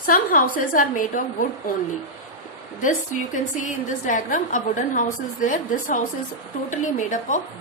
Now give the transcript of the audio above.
Some houses are made of wood only. This you can see in this diagram, a wooden house is there. This house is totally made up of